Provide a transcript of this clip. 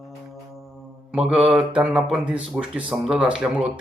मग त्यांना पण ती गोष्टी समजत असल्यामुळं.